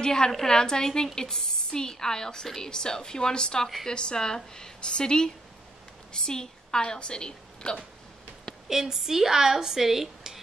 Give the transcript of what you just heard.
Idea how to pronounce anything, it's Sea Isle City. So if you want to stalk this city, Sea Isle City. Go. In Sea Isle City,